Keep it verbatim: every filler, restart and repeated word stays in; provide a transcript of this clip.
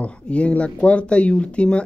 Y en la cuarta y última.